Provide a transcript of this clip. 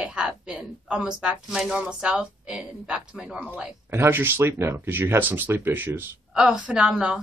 I have been almost back to my normal self and back to my normal life. And how's your sleep now? Because you had some sleep issues. Oh, phenomenal.